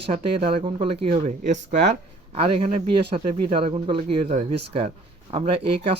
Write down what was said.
সাথে এ দ্বারা গুণ করলে কি হবে? এ স্কোয়ার। আর এখানে বি এর সাথে বি দ্বারা গুণ করলে কি হয়ে যাবে? B square. আমরা এই কাজ।